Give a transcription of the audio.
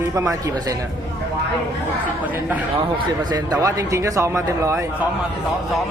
นี้ประมาณกี่เปอร์เซ็นต์อะ 60%ได้ อ๋อ60%แต่ว่าจริงๆก็ซ้อมมาเต็มร้อย ซ้อมมาซ้อม